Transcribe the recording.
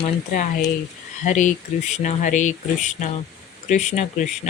मंत्र आहे हरे कृष्ण हरे कृष्ण कृष्ण कृष्ण.